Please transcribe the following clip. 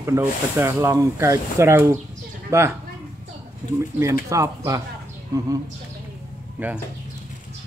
កណូតកតេះឡង់កែបស្រូវបាទមានសពបាទណា។